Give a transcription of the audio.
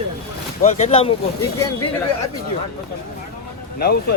બોલ, કેટલા મૂકું? 900.